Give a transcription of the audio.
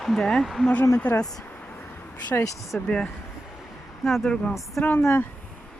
D. Możemy teraz przejść sobie na drugą stronę.